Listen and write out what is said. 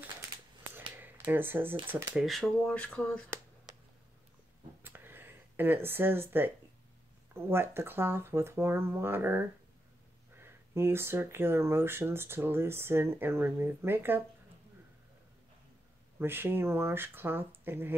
And it says it's a facial washcloth. And it says that wet the cloth with warm water. Use circular motions to loosen and remove makeup. Machine wash cloth and